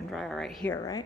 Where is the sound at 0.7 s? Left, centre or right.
Centre.